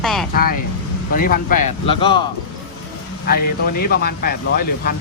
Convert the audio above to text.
ใช่ ตัวนี้1,800แล้วก็ ไอตัวนี้ประมาณ 800 หรือ